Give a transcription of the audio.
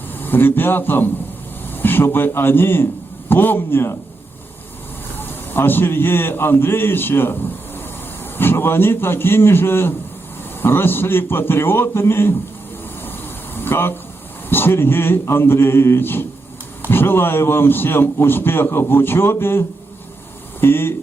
Ребятам, чтобы они, помня о Сергее Андреевиче, чтобы они такими же росли патриотами, как Сергей Андреевич. Желаю вам всем успехов в учебе и